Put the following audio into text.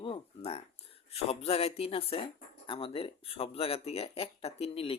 না, সব জায়গায় 3 আছে, আমাদের সব জায়গা থেকে একটা 3 নিলে।